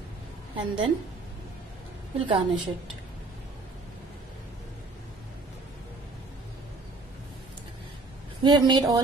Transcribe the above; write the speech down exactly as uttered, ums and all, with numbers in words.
And then we'll garnish it. We have made all.